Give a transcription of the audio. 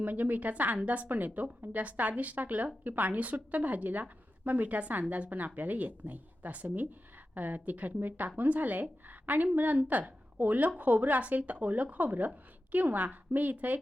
म्हणजे मिठाचा अंदाज पण येतो. आणि जास्त आधीच टाकलं की पाणी सुटतं भाजीला, मग मिठाचा अंदाज पण आपल्याला येत नाही. तसं मी तिखट मीठ टाकून झालं आहे. आणि नंतर ओलं खोबरं असेल तर ओलं खोबरं, किंवा मी इथं एक